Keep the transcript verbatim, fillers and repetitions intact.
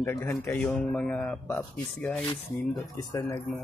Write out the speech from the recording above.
Daghan kayong mga puppies guys, nindot kista nag mga.